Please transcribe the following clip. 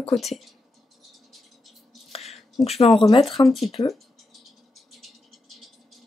Côté. Donc je vais en remettre un petit peu.